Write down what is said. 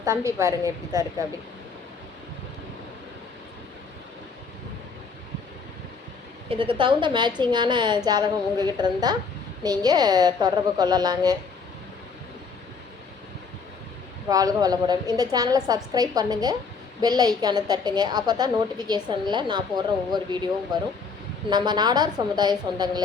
தம்பி பாருங்கள் எப்படி தான் இருக்குது அப்படி. இதுக்கு தகுந்த மேட்சிங்கான ஜாதகம் உங்ககிட்ட இருந்தால் நீங்கள் தொடர்பு கொள்ளலாங்க. வாழ்க வளமுடன். இந்த சேனலை சப்ஸ்கிரைப் பண்ணுங்கள், பெல் ஐக்கானை தட்டுங்க. அப்போ தான் நோட்டிஃபிகேஷனில் நான் போடுற ஒவ்வொரு வீடியோவும் வரும். நம்ம நாடார் சமுதாய சொந்தங்களே.